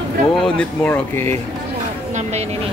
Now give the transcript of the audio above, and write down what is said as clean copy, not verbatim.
Oh, need more, oke. Nambahin ini.